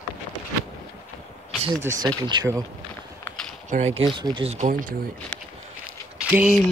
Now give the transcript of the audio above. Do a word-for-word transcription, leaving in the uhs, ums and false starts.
This is the second trail, but I guess we're just going through it. Dang.